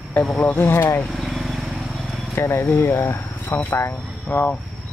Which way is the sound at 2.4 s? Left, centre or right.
Left.